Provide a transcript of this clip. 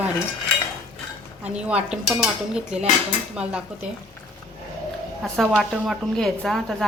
भारी. आणि वाटण पण वाटून घेतलेलं आहे आपण, तुम्हाला दाखवते. असा वाटण वाटून घ्यायचा. आता.